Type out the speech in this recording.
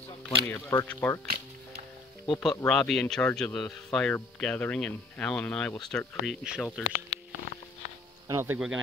Plenty of birch bark. We'll put Robbie in charge of the fire gathering, and Alan and I will start creating shelters. I don't think we're going to